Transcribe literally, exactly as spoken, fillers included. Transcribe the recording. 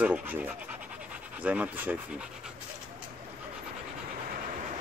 زرق جيات زي ما أنتم شايفين.